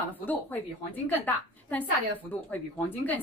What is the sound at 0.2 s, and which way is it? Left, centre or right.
A woman's voice, centre.